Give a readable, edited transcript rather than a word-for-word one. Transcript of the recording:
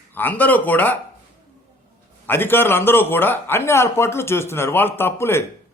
అందరూ కూడా, అధికారులు అందరూ కూడా అన్ని ఏర్పాట్లు చేస్తున్నారు, వాళ్ళు తప్పు లేదు.